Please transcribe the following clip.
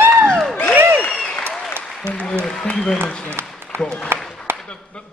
Thank you very much, Nick. Cool.